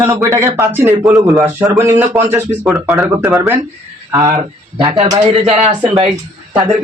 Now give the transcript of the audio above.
90 টাকায় পাচ্ছেন এই পোলোগুলো। আর সর্বনিম্ন 50 পিস অর্ডার করতে পারবেন। আর ঢাকার বাইরে যারা আছেন ভাই, তাদের।